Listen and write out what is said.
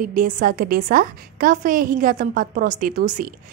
Desa ke desa, kafe hingga tempat prostitusi.